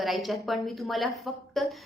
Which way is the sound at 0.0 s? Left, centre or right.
Centre.